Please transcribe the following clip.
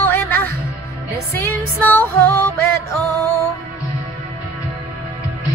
And there seems no hope at all.